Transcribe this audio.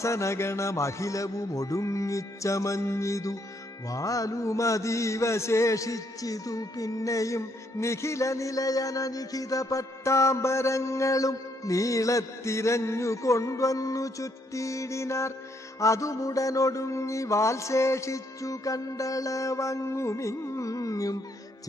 വാസനഗണമഖിലവും ഒടുങ്ങിച്ചമഞ്ഞിതു വാലുമതീവ ശേഷിച്ചിതു പിന്നെയും നിഖില നിലയന നിഖിത പട്ടാമ്പരങ്ങളും നീളത്തിരഞ്ഞു കൊണ്ടുവന്നു ചുറ്റിയിടിനാർ. അതുമുടനൊടുങ്ങി വാൽശേഷിച്ചു കണ്ടളവങ്ങുമിങ്ങും.